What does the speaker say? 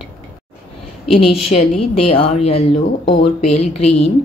Initially, they are yellow or pale green.